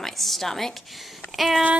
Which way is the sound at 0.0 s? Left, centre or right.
Centre.